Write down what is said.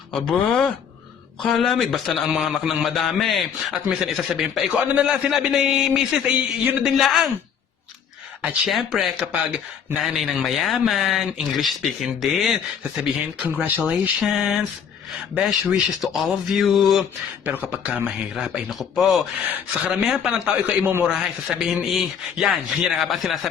Aba, kala may basta na ang mga anak ng madami. At minsan isasabihin pa, eh, kung ano na lang sinabi ni Mrs., eh, yun na din laang. At syempre, kapag nanay ng mayaman, English speaking din, sasabihin, "Congratulations! Best wishes to all of you." Pero kapag ka mahirap, ay naku po, sa karamihan pa ng tao, ikaw imumurahin, sasabihin, eh, yan ang nga ba ang sinasabi.